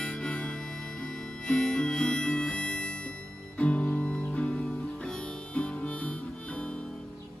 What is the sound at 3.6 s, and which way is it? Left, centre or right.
Music, left.